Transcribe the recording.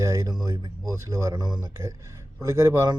ആയിരുന്നു ഈ ബിഗ് ബോസിൽ വരണമെന്നൊക്കെ. പുള്ളിക്കാരി.